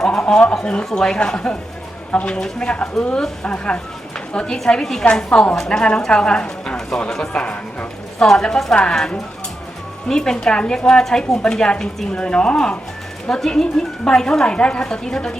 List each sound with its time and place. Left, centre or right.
0.0 s a woman's voice: centre
7.1 s a sound: centre
8.3 s a woman's voice: centre